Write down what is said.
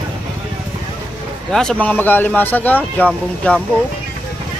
Yan, sa mga mag-aalimasag ha, jambong jumbo.